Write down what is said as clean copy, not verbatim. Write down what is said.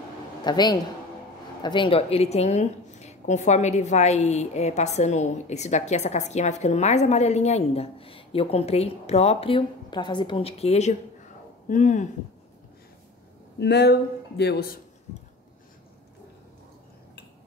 Tá vendo? Tá vendo? Ele tem... Conforme ele vai passando esse daqui, essa casquinha vai ficando mais amarelinha ainda. E eu comprei próprio pra fazer pão de queijo. Meu Deus.